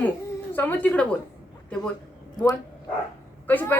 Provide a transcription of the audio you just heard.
समोर तिकडं बोल, ते बोल बोल कशी.